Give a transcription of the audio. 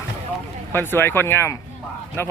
คนสวยคนงามเนาะ.